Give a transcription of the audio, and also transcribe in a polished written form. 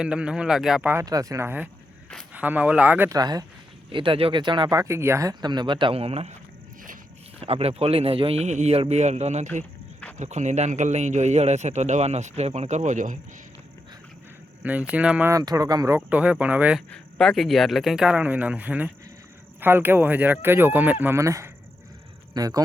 તમને શું લાગે, આ પાહતરા ચણા હે, આમાં ઓલા આગતરા હે. એ તો જો કે ચણા પાકી ગયા હે, તમને બતાવું હમણાં. આપણે ફોલીને જોઈએ, ઈયળ બિયળ તો નથી. સરખું નિદાન કરી લઈએ, જો ઈયળ હશે તો દવાનો સ્પ્રે પણ કરવો જોઈએ. ને ચીણામાં થોડોક આમ રોકતો હે, પણ હવે પાકી ગયા એટલે કંઈ કારણ વિનાનું હે ને. ફાલ કેવો હે જરાક કહેજો કોમેન્ટમાં મને ને.